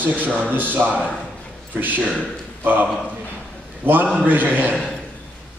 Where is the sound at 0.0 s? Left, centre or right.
Right.